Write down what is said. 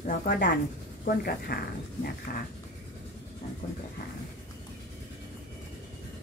แล้วก็ดันก้นกระถางนะคะ ดันก้นกระถาง